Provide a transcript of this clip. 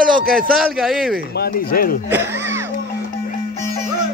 Lo que salga ahí. Manicero.